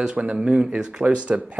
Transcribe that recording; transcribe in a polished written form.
When the moon is close to